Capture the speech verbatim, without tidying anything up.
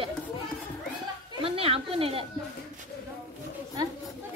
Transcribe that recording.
Mana apa ni, Dek? Hah?